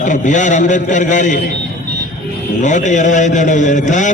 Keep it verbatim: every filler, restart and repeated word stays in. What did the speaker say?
BR Ambedkar గారి నూట ఇరవై ఐదు విగ్రహాన్ని.